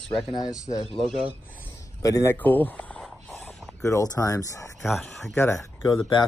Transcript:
Recognize the logo? But isn't that cool? Good old times. God, I gotta go to the bathroom.